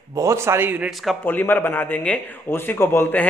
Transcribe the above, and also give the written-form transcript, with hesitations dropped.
बहुत सारी यूनिट्स का पॉलीमर बना देंगे, उसी को बोलते हैं।